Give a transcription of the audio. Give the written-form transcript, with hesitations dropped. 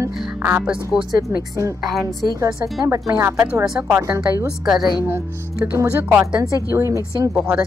आप इसको सिर्फ मिक्सिंग हैंड से ही कर सकते हैं, बट मैं यहाँ पर थोड़ा सा कॉटन का यूज़ कर रही हूँ क्योंकि मुझे कॉटन से की हुई मिक्सिंग बहुत।